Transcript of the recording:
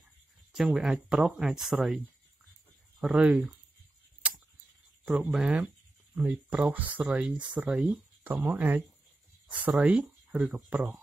អញ្ចឹងវាអាចប្រុសអាចស្រីឬ probab នៃប្រុសស្រីស្រីតមកអាចស្រីឬក៏ប្រុស។